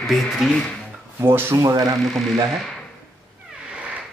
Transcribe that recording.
बेहतरीन वॉशरूम वगैरह हम लोग को मिला है।